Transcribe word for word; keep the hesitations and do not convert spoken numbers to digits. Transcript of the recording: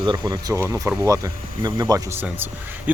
За рахунок цього, ну, фарбувати не, не бачу сенсу. І